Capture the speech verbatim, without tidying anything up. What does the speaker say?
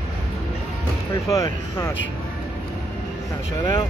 Replay. Hatch. Hash that out.